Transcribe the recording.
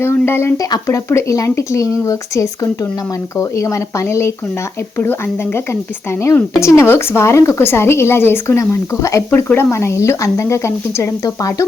ఉండాలంటే అప్పుడప్పుడు ఇలాంటి క్లీనింగ్ వర్క్స్ చేసుకుంటున్నాం అనుకో, ఇక మన పని లేకుండా ఎప్పుడు అందంగా కనిపిస్తానే ఉంటుంది. చిన్న వర్క్స్ వారానికి ఒకసారి ఇలా చేసుకున్నాం అనుకో, ఎప్పుడు కూడా మన ఇల్లు అందంగా కనిపించడంతో పాటు.